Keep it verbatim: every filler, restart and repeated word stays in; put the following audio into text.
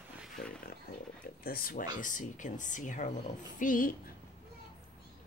Put it up a little bit this way so you can see her little feet.